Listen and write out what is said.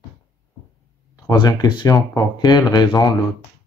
Troisième question, pour quelle raison le